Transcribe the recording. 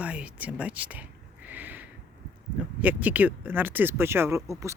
Бачите? Ну, як тільки нарцис почав опускати.